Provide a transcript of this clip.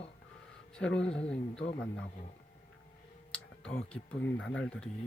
새로운 선생님도 만나고 더 기쁜 나날들이.